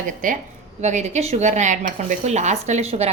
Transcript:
ಆಗುತ್ತೆ. ಇವಾಗ ಇದಕ್ಕೆ ಶುಗರ್ನ ಆ್ಯಡ್ ಮಾಡ್ಕೊಳ್ಬೇಕು. ಲಾಸ್ಟಲ್ಲೇ ಶುಗರ್.